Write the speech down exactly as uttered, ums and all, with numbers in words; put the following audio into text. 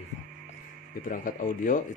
Di perangkat audio.